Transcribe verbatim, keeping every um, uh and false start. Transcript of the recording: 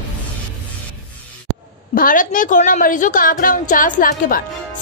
भारत में कोरोना मरीजों का आंकड़ा उनचास लाख के पार।